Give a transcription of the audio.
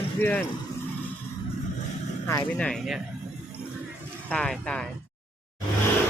เพื่อน หายไปไหนเนี่ย ตายตาย